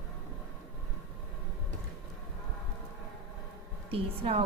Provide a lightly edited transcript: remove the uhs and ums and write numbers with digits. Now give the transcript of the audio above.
तीसरा।